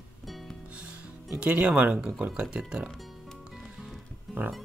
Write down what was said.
いけるよ、マルンくん、これこうやってやったら。ほら。